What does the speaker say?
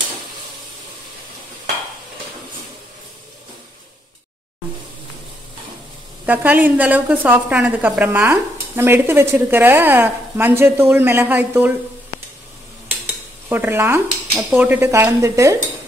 தக்காளி இந்த அளவுக்கு சாஃப்ட் ஆனதுக்கு அப்புறமா நம்ம எடுத்து வச்சிருக்கிற மஞ்சத்தூள், மிளகாய் தூள் போட்டுடலாம். போட்டுட்டு கலந்துட்டு.